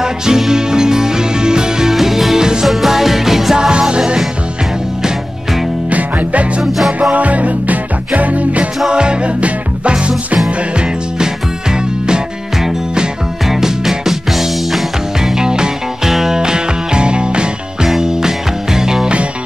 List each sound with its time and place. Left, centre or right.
0.0 s music: centre
3.5 s music: right
5.9 s music: right
8.9 s music: right
13.5 s music: centre
15.2 s music: centre
17.8 s music: centre